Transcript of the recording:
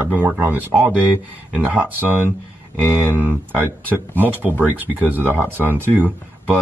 I've been working on this all day in the hot sun, and I took multiple breaks because of the hot sun too.